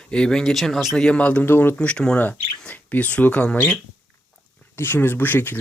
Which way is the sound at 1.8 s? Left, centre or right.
Centre.